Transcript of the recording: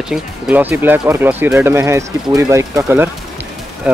Glossy black और glossy red में है इसकी पूरी बाइक का कलर।